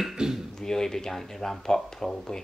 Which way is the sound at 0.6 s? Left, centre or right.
Centre.